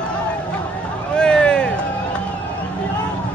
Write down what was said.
Weh.